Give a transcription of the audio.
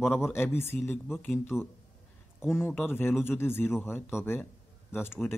বরাবর ABC লিখবো, কিন্তু কোনোটার ভ্যালু যদি জিরো হয় তবে জাস্ট ওইটা।